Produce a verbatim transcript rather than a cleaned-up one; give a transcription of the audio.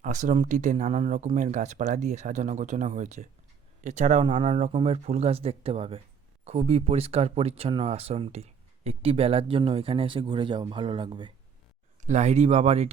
আশ্রমটিতে নানান রকমের গাছপালা দিয়ে সাজানো গোছানো হয়েছে। এছাড়াও নানান রকমের ফুল গাছ দেখতে পাবে। খুবই পরিষ্কার পরিচ্ছন্ন আশ্রমটি। একটি বেলার জন্য এখানে এসে ঘুরে যাও, ভালো লাগবে। লাহিড়ী বাবার এটি।